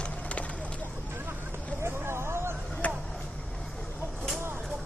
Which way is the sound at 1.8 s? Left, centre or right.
Right.